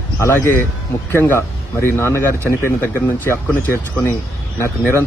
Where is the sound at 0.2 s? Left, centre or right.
Left.